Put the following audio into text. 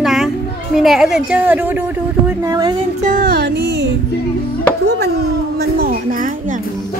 นะ มีแนว adventure ดูดูดูดูแนว adventure นี่ ทุกว่ามันเหมาะนะ อย่าง